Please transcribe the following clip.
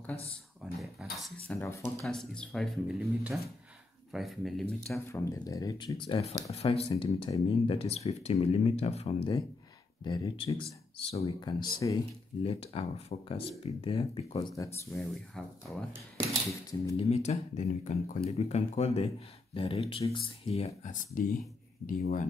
Focus on the axis, and our focus is 5 millimeter, 5 millimeter from the directrix, 5 centimeter, I mean, that is 50 millimeter from the directrix. So we can say let our focus be there because that's where we have our 50 millimeter. Then we can call it, we can call the directrix here as D1.